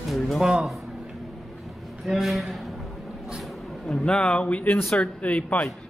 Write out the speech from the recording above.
There we go. 12. 10. And now we insert a pipe.